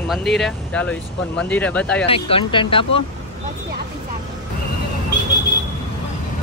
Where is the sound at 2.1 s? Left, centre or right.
Centre.